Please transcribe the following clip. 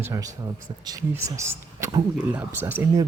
Ourselves that Jesus truly loves us. And